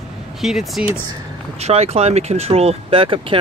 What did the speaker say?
Heated seats, tri-climate control, backup camera.